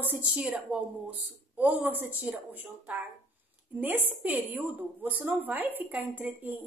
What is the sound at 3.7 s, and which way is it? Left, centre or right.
A woman's voice, right.